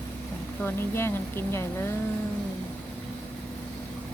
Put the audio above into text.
สองตัวนี้แย่งกันกินใหญ่เลย